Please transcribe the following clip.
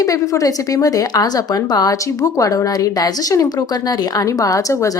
baby food रेसिपीमध्ये आज आपण बाळाची भूक वाढवणारी, डायजेशन इम्प्रूव्ह करणारी आणि बाळाचं वजन